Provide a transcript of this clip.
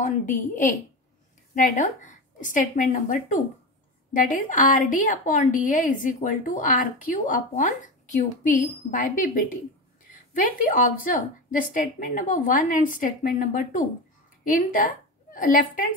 On DA. Write down statement number 2. That is RD upon DA is equal to RQ upon QP by BPT. When we observe the statement number 1 and statement number 2, in the left hand